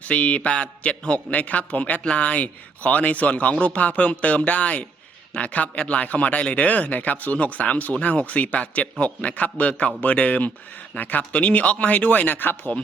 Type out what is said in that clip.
4876 นะครับผม add ไลน์ขอในส่วนของรูปภาพเพิ่มเติมได้นะครับ add ไลน์เข้ามาได้เลยเด้อนะครับ0630564876 นะครับเบอร์เก่าเบอร์เดิมนะครับตัวนี้มีออกมาให้ด้วยนะครับผม